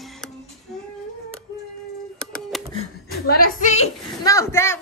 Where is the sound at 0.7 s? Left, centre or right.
Centre.